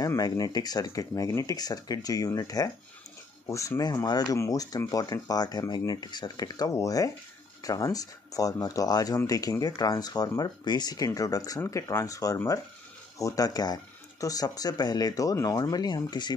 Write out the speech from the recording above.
Magnetic circuit. Magnetic circuit जो unit है उसमें हमारा जो most important part है मैग्नेटिक सर्किट का वो है ट्रांसफार्मर। तो आज हम देखेंगे transformer basic introduction के ट्रांसफार्मर होता क्या है। तो सबसे पहले तो नॉर्मली हम किसी